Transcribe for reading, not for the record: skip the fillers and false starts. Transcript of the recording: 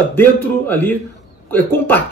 Dentro ali, é compatível.